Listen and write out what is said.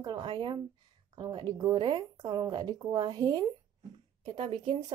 Kalau ayam, kalau nggak digoreng, kalau nggak dikuahin, kita bikin.